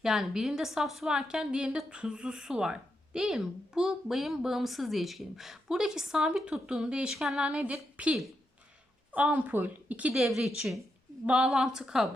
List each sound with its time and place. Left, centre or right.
0.0 s a woman's voice: centre
7.4 s a woman's voice: right
10.2 s a woman's voice: centre
11.3 s a woman's voice: centre